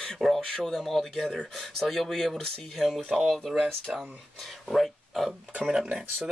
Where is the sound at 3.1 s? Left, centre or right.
Right.